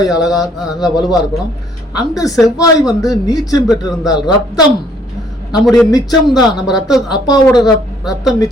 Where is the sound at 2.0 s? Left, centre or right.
Centre.